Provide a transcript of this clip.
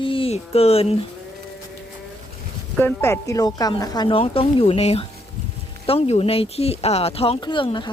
ที่เกิน 8 กิโลกรัมนะคะ น้องต้องอยู่ในที่ท้องเครื่องนะคะ